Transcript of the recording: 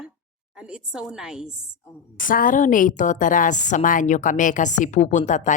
And it's so nice. Oh. Sa araw na ito, tara, samahan niyo kami kasi pupunta tayo.